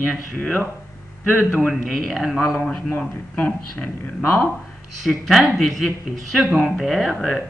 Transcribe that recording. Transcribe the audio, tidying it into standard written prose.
Bien sûr, peut donner un allongement du temps de saignement. C'est un des effets secondaires.